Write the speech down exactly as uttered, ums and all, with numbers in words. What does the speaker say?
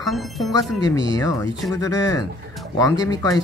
한국 홍가슴개미예요. 이 친구들은 왕개미과에.